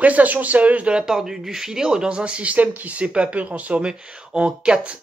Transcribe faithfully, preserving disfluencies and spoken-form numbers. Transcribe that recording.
Prestation sérieuse de la part du, du Filéo dans un système qui s'est peu à peu transformé en quatre.